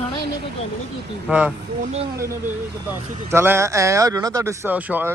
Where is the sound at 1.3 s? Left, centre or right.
Centre.